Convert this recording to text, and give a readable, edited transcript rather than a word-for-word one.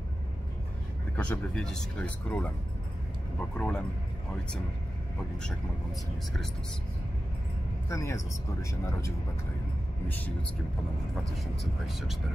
Tylko żeby wiedzieć, kto jest królem, bo królem, Ojcem, Bogiem Wszechmogącym jest Chrystus. Ten Jezus, który się narodził w Betlejem, w mieście judzkim ponad 2024